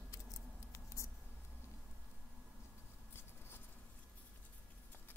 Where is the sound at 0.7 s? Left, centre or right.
Left.